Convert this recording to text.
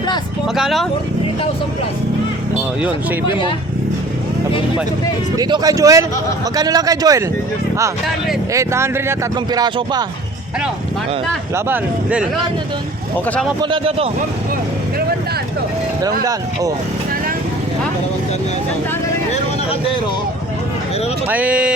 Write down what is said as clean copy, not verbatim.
Plus, Magkano? 43,000 plus. Oh, yun, saving mo. Sa Bombay. Dito kay Joel, magkano lang kay Joel? Ah, 800. 800 na, tatlong piraso pa. Ano? Marta? Ah, laban, Del. Ano doon? O, kasama po na dito. 200 to. 200. Oh. Isa lang. Ha? 100 na lang yan. Meron ka na kaldero. Meron na May.